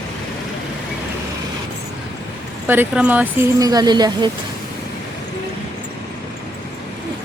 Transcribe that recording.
परिक्रमावासी निघालेले आहेत.